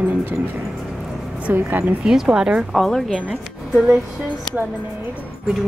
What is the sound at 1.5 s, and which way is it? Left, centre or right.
Speech, right.